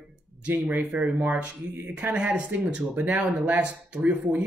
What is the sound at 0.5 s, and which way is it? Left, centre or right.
Speech, right.